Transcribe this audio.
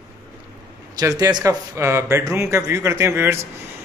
चलते हैं इसका बेडरूम का व्यू करते हैं व्यूअर्स।